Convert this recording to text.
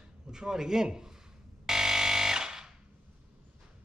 We'll try it again.